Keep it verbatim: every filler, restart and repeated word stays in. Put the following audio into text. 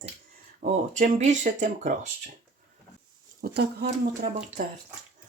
О, чим більше, тим краще. Отак гарно треба втерти.